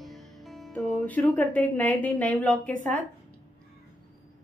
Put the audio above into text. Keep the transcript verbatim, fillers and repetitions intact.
तो शुरू करते हैं एक नए दिन नए व्लॉग के साथ।